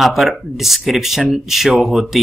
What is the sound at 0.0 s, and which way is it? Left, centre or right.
Speech, centre.